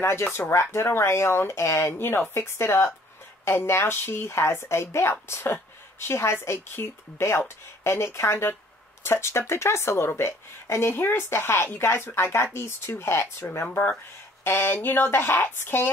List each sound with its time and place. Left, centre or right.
0.0 s speech: left